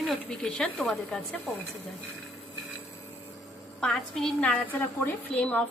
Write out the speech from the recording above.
Notification তোমাদের কাছে পৌঁছে যায়। 5 মিনিট নাড়াচাড়া করে ফ্লেম অফ।